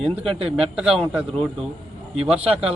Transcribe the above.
ఎందుకంటే మెట్టగా ఉంటుంది రోడ్డు. ఈ వర్షాకాలం.